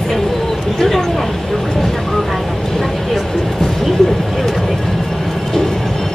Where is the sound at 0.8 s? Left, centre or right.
Centre.